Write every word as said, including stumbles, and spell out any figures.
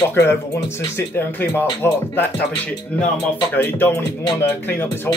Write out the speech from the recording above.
Fucker ever wanted to sit there and clean my apartment, that type of shit. Nah, motherfucker, you don't even want to clean up this whole.